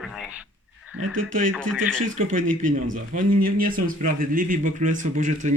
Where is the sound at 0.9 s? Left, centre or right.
Right.